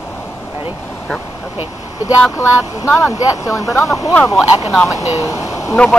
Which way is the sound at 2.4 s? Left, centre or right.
Left.